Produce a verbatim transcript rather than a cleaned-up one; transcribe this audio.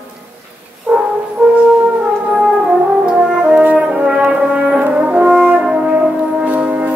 (no speech)